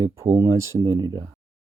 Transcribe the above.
보응하시느니라.